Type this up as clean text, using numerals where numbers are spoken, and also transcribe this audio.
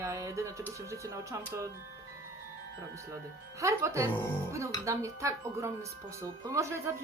Ja jedyne, czego się w życiu nauczyłam, to robić lody. Harry Potter wpłynął na mnie w tak ogromny sposób, bo może zabrzmi